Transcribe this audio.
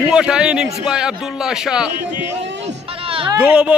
What a innings by Abdullah Shah. 2.